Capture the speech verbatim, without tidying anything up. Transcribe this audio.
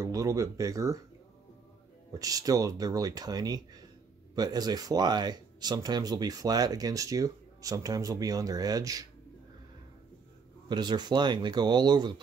A little bit bigger, which still, they're really tiny. But as they fly, sometimes they'll be flat against you, sometimes they'll be on their edge. But as they're flying, they go all over the